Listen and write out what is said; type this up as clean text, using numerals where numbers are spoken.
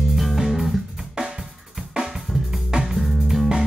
(no speech)